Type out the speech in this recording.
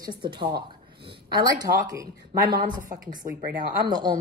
Just to talk. I like talking. My mom's a fucking sleep right now. I'm the only